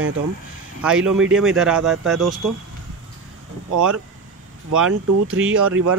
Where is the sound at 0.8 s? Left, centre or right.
Centre.